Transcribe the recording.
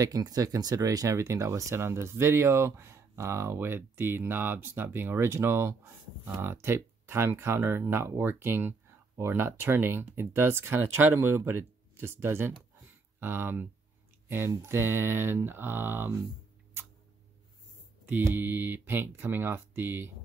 Take into consideration everything that was said on this video, with the knobs not being original, tape time counter not working or not turning. It does kind of try to move, but it just doesn't. And then the paint coming off the